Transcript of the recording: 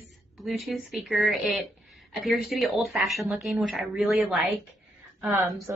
Bluetooth speaker. It appears to be old-fashioned looking, which I really like. So